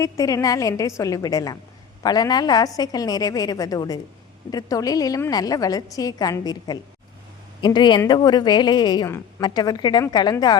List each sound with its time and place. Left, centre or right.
0.0 s a woman's voice: centre